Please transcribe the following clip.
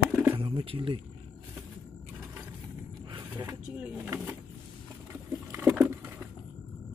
Cangkeme cilik. Aku cilik.